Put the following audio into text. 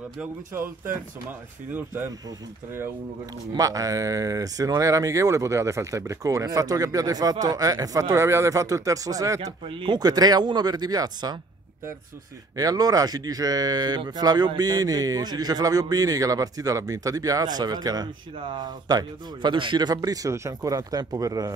Abbiamo cominciato il terzo, ma è finito il tempo sul 3-1 per lui. Ma se non era amichevole potevate fare il tie breakone. Il fatto che abbiate fatto, il fatto che abbiate fatto il terzo set. Comunque 3-1 per Di Piazza? Terzo sì. E allora ci dice Flavio Bini, che la partita l'ha vinta Di Piazza. Dai, perché dai, fate uscire Fabrizio, se c'è ancora tempo per.